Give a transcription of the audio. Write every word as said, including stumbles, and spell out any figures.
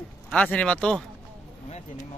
Ah, Cinema two. Mamaya, cinema.